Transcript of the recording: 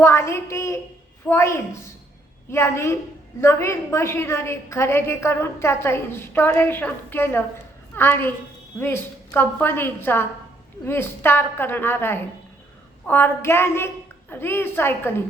Quality फॉईल्स यांनी नवीन machinery खरेदी करून त्याचं इन्स्टॉलेशन केलं आणि कंपनीचा विस्तार करणार आहे. Organic recycling.